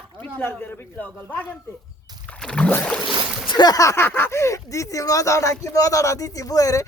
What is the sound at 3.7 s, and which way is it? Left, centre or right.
Speech, left.